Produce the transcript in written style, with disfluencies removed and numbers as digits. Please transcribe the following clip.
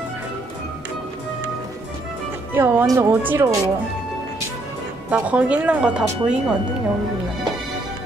야, 완전 어지러워. 나 거기 있는 거 다 보이거든, 여기 있는 거.